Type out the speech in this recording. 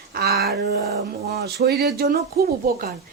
আর শরীরের জন্য খুব উপকার।